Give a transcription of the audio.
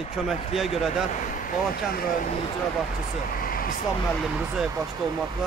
Köməkliyə görə də Balakən rayonunun icra başçısı İslam müəllim Rzayev başda olmaqla.